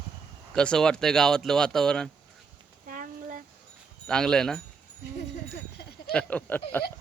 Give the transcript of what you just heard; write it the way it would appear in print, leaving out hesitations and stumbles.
कसं वाटतंय गावातलं वातावरण? चांगलं. चांगलं आहे ना?